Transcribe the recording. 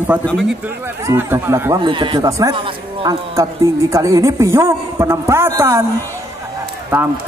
Fadli sudah dilakukan di atas net, angkat tinggi kali ini Piyu penempatan.